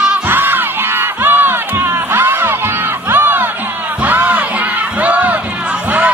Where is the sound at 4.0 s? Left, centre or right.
Right.